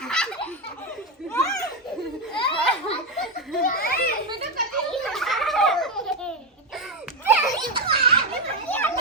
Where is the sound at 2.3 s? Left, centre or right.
Centre.